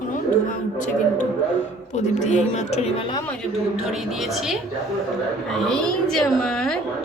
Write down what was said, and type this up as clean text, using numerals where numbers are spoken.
ধোঁয়া উঠছে কিন্তু প্রদীপ দিয়ে এইমাত্র নিবালাম, ওই যে দুধ ধরিয়ে দিয়েছি। আর এই যে আমার।